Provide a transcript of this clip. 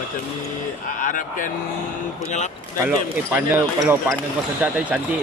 Macam ni harapkan pengalaman. Kalau partner kau sedap tadi cantik.